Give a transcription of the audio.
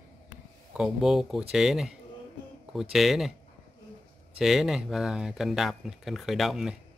Cổ bô, cổ chế này, cổ chế này, chế này và cần đạp này, cần khởi động này.